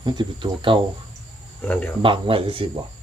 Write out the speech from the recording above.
มันสิเป็นตัวเก่า นั่นเดียว บังไว้จังซี่บ่